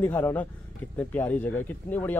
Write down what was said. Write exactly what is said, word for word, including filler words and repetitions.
दिखा रहा हूँ ना, कितने प्यारी जगह है, कितनी बढ़िया।